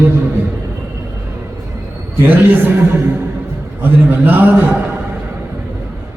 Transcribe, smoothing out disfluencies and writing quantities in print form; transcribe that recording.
കേരളീയ സമൂഹം അതിനെ വല്ലാതെ.